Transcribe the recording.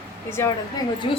విజయవాడ వెళ్తున్నాం. ఇంకో జ్యూస్.